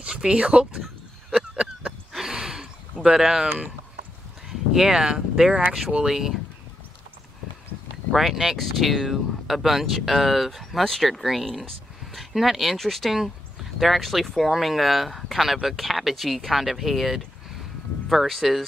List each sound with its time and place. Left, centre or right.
0.0 s speech: centre
1.3 s a sound: right
3.2 s speech: centre
4.5 s speech: centre
8.1 s speech: centre